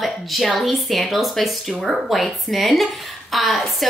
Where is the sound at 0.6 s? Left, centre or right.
Centre.